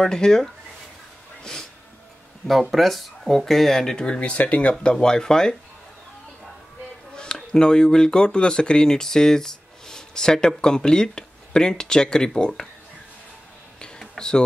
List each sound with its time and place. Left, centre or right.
0.0 s speech: centre
1.4 s a sound: centre
2.7 s speech: centre
3.9 s speech: centre
4.9 s speech: centre
7.2 s speech: centre
13.7 s a sound: centre